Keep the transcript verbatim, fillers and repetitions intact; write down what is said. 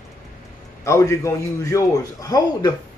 I was just gonna use yours. Hold the